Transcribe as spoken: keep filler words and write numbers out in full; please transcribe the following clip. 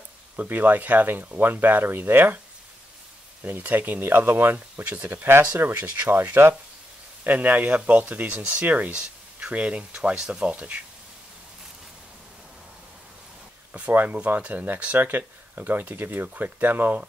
Would be like having one battery there, and then you're taking the other one, which is the capacitor, which is charged up, and now you have both of these in series, creating twice the voltage. Before I move on to the next circuit, I'm going to give you a quick demo.